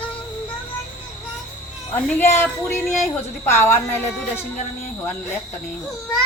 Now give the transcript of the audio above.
অন্যিকে পুরি নিয়েই হো যদি পাও, আর নাইলে দুইটা সিঙ্গারা নিয়ে হো, আর নাইলে একটা নিয়ে হো।